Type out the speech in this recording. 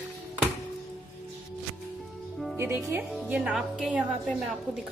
ये देखिए, ये नाप के यहाँ पे मैं आपको दिखा।